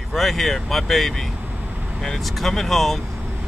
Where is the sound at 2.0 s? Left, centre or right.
Centre.